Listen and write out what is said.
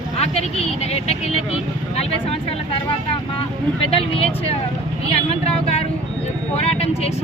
ఆఖరికి ఎట్టకేలకి 40 సంవత్సరాల తర్వాత మా పెద్దలు వి హనుమంతరావు గారు పోరాటం చేసి.